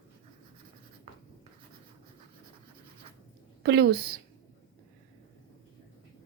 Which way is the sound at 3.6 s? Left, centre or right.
Right.